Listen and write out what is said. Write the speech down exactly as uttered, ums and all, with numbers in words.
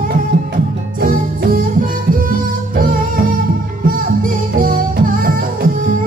Janji.